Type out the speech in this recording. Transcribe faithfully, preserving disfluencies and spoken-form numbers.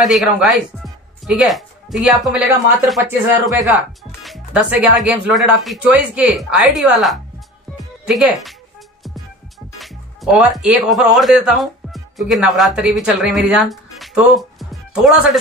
मैं देख रहा हूँ गाइस, ठीक है। तो ये आपको मिलेगा मात्र पच्चीस हजार रुपए का, दस से ग्यारह गेम्स लोडेड आपकी चॉइस के आईडी वाला, ठीक है। और एक ऑफर और दे देता हूं क्योंकि नवरात्रि भी चल रही है मेरी जान, तो थोड़ा सा।